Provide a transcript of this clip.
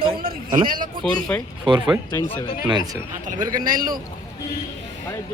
అన్న? 45. 45. 97. 97.